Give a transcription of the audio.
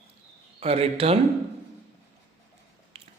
Return.